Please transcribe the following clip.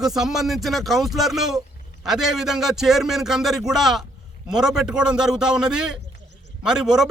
సంబంధించిన కౌన్సిలర్లు అదేవిధంగా చైర్మన్కి అందరికి కూడా మొరపెట్టుకోవడం జరుగుతూ ఉన్నది. మరి.